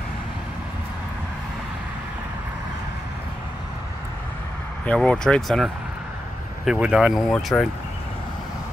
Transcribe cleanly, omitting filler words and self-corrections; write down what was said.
Yeah, World Trade Center. People who died in World Trade.